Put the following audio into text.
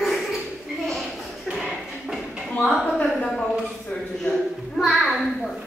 Мапа тогда получится у тебя. Мамба.